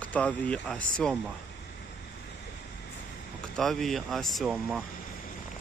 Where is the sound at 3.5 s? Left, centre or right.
Centre.